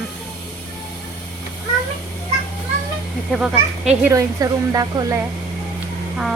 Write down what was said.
इथे बघा, हे हिरोईनचं रूम दाखवलं आहे.